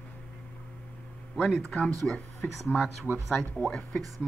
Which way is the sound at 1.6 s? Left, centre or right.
Left.